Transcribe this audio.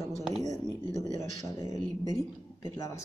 Cosa per i vermi, li dovete lasciare liberi per la vasca.